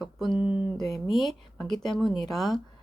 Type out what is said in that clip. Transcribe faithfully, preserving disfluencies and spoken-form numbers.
격분됨이 많기 때문이라.